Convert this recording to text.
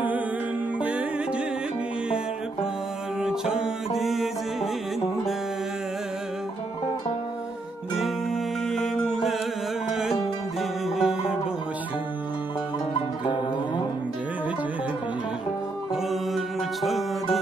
Dün gece bir parça dizinde dinlendi başım, dün gece bir parça.